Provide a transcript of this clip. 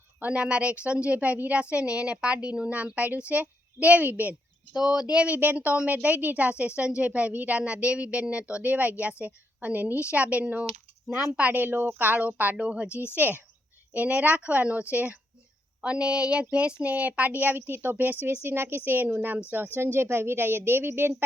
અને અમારે એક સંજયભાઈ વીરા છે ને, એને પાડીનું નામ પાડ્યું છે દેવીબેન. તો દેવીબેન તો અમે દઈ દીધા છે સંજયભાઈ વીરાના, દેવીબેનને તો દેવાઈ ગયા છે. અને નિશાબેનનો નામ પાડેલો કાળો પાડો હજી છે, એને રાખવાનો છે. અને એક ભેંસને પાડી આવી હતી તો ભેંસ વેચી નાખી છે, એનું નામ સંજયભાઈ વીરાએ દેવીબેન.